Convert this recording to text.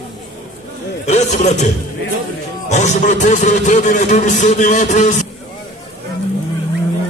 Reci, brate, možemo li pozdraviti Edina i Dugu s jednim aplauzom?